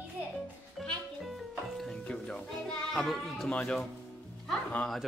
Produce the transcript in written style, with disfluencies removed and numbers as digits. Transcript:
Thank you. Thank you. जाओ अब तुम आ जाओ। हाँ आ जाओ।